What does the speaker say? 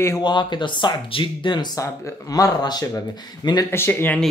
وهكذا. صعب جدا، صعب مرة شباب. من الأشياء يعني.